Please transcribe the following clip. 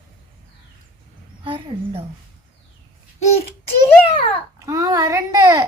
വരണ്ടോ? ആ വരണ്ട്.